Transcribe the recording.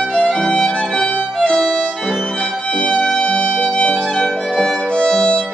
(no speech)